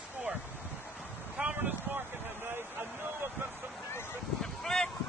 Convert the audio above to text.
Score. Cameron is marking him now. I know I've got some people. Blake.